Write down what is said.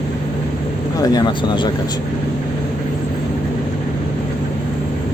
Ale nie ma co narzekać.